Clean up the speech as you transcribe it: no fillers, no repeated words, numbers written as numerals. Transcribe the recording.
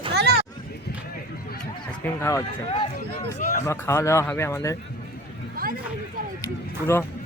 Ice cream খাওয়া হচ্ছে, আবার খাওয়া দাওয়া হবে আমাদের পুরো।